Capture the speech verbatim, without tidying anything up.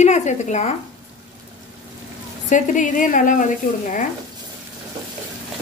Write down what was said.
புதினா சேர்த்துக்கலாம். சேர்த்துட்டு இதையும் நல்லா வதக்கி விடுங்க.